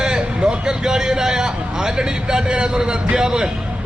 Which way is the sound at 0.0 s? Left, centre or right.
Right.